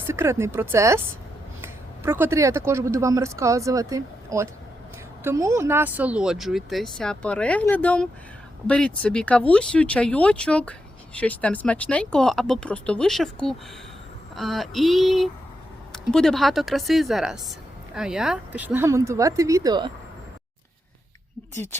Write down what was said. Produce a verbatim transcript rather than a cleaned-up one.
Секретний процес, про котрий я також буду вам розказувати. От. Тому насолоджуйтеся переглядом, беріть собі кавусю, чайочок, щось там смачненького або просто вишивку. А, і буде багато краси зараз. А я пішла монтувати відео. Дівчата.